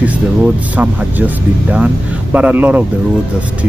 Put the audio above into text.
The roads, some had just been done, but a lot of the roads are still